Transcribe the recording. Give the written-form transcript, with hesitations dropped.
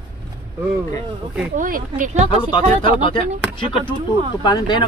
Ừ, ok. Ui, liệt lớp. Tháo lúc tỏ thế, tháo lúc tỏ thế. Chỉ có chú tụ bán đến đấy nó.